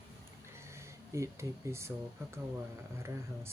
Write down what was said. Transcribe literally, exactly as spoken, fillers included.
อิติปิโส ภะคะวา อะระหัง